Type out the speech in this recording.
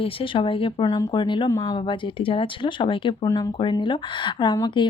এসে সবাইকে প্রণাম করে নিল, মা বাবা জেঠি যারা ছিল সবাইকে প্রণাম করে নিল। আর আমাকে এই